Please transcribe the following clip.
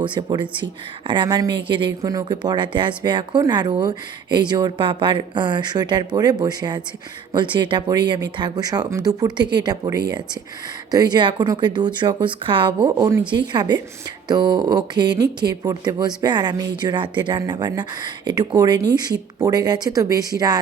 বসে পড়েছি। আর আমার মেয়েকে দেখুন, ওকে পড়াতে আসবে এখন, আর ও এই যে ওর পাপার সোয়েটার পরে বসে আছে, বলছে এটা পরেই আমি থাকবো, দুপুর থেকে এটা পরেই আছে। তো এই যে এখন ওকে দুধ সকস খাওয়াবো, ও নিজেই খাবে, তো ও খেয়ে নিক, খেয়ে পড়তে বসবে। আর আমি এই যে রাতের রান্নাবান্না একটু করে নিই, শীত পড়ে গেছে তো বেশি রাত।